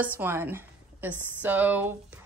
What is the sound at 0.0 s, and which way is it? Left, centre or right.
A woman's voice, centre.